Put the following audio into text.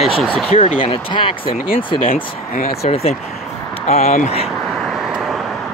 Security and attacks and incidents and that sort of thing.